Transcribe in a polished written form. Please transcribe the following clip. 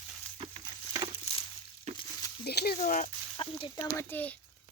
दिसले का आमचे टमाटे?